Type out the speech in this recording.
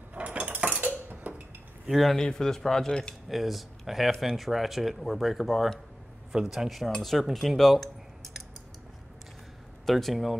You're going to need for this project is a 1/2 inch ratchet or breaker bar for the tensioner on the serpentine belt, 13 mm